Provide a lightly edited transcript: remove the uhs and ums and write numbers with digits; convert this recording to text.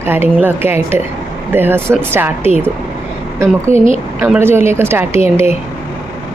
കാര്യങ്ങളൊക്കെ ആയിട്ട് ദിവസം സ്റ്റാർട്ട് ചെയ്തു. നമുക്കും ഇനി നമ്മുടെ ജോലിയൊക്കെ സ്റ്റാർട്ട് ചെയ്യണ്ടേ.